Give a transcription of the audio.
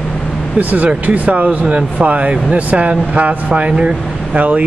This is our 2005 Nissan Pathfinder LE.